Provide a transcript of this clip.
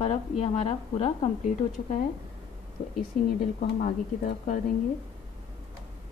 पर अब ये हमारा पूरा कंप्लीट हो चुका है। तो इसी नीडल को हम आगे की तरफ कर देंगे।